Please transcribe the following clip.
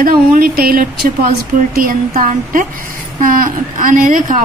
లేదా only tile వచ్చే possibility ఎంత అంటే అనేది.